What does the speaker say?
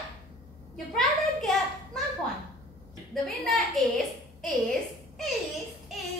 Your brother get 9 points. The winner is.